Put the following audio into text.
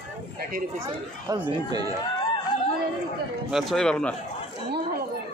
30 rupees। अरे नहीं चाहिए यार। ବସ୍, ଏଇ ବାବୁ ନା।